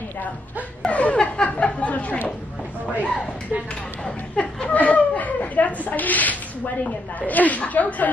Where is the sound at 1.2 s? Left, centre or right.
Left.